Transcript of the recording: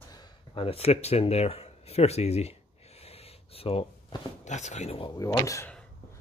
And it slips in there fierce easy. So that's kind of what we want.